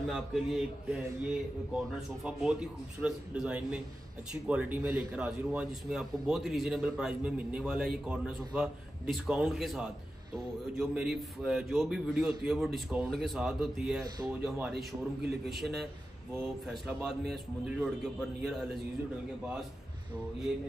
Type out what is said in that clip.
मैं आपके लिए एक ये कॉर्नर सोफ़ा बहुत ही खूबसूरत डिज़ाइन में, अच्छी क्वालिटी में लेकर हाजिर हुआ, जिसमें आपको बहुत ही रीज़नेबल प्राइस में मिलने वाला है ये corner sofa discount के साथ। तो जो मेरी जो भी वीडियो होती है वो डिस्काउंट के साथ होती है। तो जो हमारे शोरूम की लोकेशन है वो फैसलाबाद में है, समुद्री रोड के ऊपर नियर अल अजीज़ होटल के पास। तो ये।